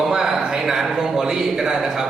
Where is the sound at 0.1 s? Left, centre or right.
Centre.